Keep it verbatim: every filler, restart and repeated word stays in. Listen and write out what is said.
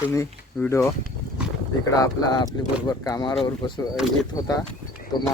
तुम्ही व्हिडिओ. इकडं आपला आपली बरोबर कामावर बसू येत होता तो.